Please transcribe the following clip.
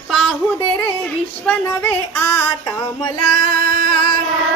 पाहू दे रे विश्व नवे आता मला.